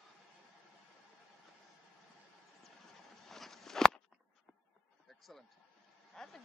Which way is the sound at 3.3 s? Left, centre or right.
Centre.